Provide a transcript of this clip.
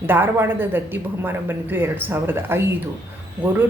ಧಾರವಾಡದ ದತ್ತಿ ಬಹುಮಾನ ಬಂದಿದ್ದು 2005. ಗೊರೂರು.